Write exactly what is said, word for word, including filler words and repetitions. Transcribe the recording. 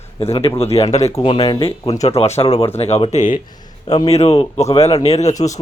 ఎందుకంటే ఇప్పుడు కొద్దిగా ఎండలు ఎక్కువగా ఉన్నాయండి, కొన్ని చోట్ల వర్షాలు కూడా పడుతున్నాయి. కాబట్టి మీరు ఒకవేళ నేరుగా చూసుకుంటే.